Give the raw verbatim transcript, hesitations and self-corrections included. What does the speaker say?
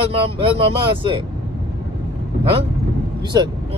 That's my, that's my mindset. Huh? You said,